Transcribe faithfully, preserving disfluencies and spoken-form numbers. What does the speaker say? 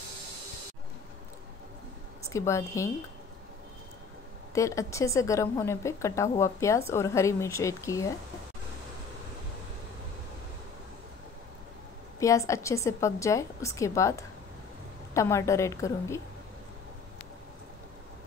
उसके बाद हींग। तेल अच्छे से गर्म होने पे कटा हुआ प्याज और हरी मिर्च ऐड की है। प्याज अच्छे से पक जाए उसके बाद टमाटर ऐड करूँगी।